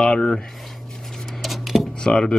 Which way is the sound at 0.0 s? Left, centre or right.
Centre.